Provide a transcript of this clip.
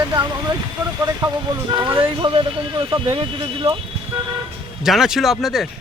আমরা কি করে করে খাবো বলুন? আমাদের এইভাবে এরকম করে সব ভেঙে চুরে দিল। জানা ছিল আপনাদের?